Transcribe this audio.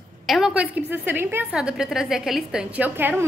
É uma coisa que precisa ser bem pensada pra trazer aquela estante. Eu quero